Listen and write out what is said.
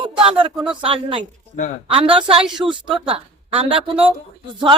দলের কোনো ছাড় নাই। আমরা চাই সুস্থতা, আমরা কোনো ঝড়।